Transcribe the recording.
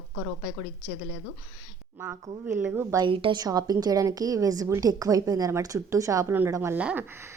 ఒక్క రూపాయి కూడా ఇచ్చేది లేదు. మాకు వీళ్ళు బయట షాపింగ్ చేయడానికి విజిబిలిటీ ఎక్కువైపోయింది అనమాట, చుట్టూ షాపులు ఉండడం వల్ల.